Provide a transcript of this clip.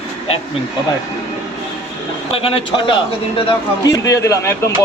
এক মিনিট বাবা, এক মিনিট। এখানে ছটা কি দিয়ে দিলাম একদম।